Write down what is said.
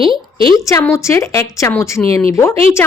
এই চামচের 1 চামচ নিয়ে নিব। এই।